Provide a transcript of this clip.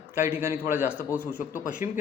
काही ठिकाणी थोडा जास्त पाऊस होऊ शकतो. पश्चिम.